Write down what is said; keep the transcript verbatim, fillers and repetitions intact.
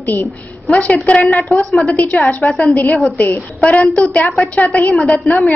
व शेतकऱ्यांना ठोस मदतीचे आश्वासन दिले होते, परंतु त्या पश्चातही मदत न.